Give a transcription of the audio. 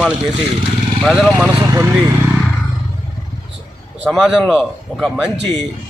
చేసి ప్రజల మనసు పొంది సమాజంలో ఒక మంచి.